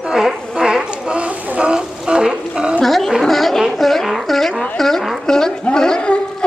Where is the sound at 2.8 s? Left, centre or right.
Centre.